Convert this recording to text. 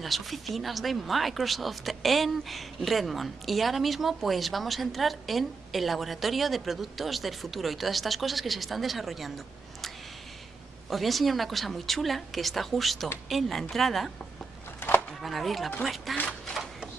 Las oficinas de Microsoft en Redmond. Y ahora mismo pues vamos a entrar en el laboratorio de productos del futuro y todas estas cosas que se están desarrollando. Os voy a enseñar una cosa muy chula que está justo en la entrada. Os van a abrir la puerta.